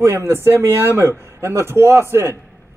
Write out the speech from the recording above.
The Semiahmoo, and the Tsawwassen.